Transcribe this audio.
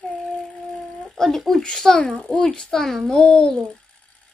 Hadi uçsana, uçsana ne olur.